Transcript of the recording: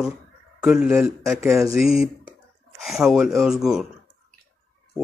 كل الأكاذيب حول أوزغور.